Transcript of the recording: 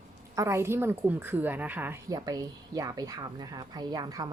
อะไรที่มันคลุมเครือนะคะ อย่าไปทำนะคะ พยายามทำ